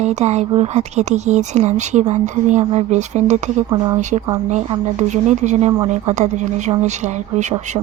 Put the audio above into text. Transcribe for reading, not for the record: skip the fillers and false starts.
বাড়িতে আইবুড়ো ভাত খেতে গিয়েছিলাম, সেই বান্ধবী আমার বেস্ট ফ্রেন্ডের থেকে কোনো অংশে কম নেই। আমরা দুজনেই দুজনের মনের কথা দুজনের সঙ্গে শেয়ার করি সবসময়।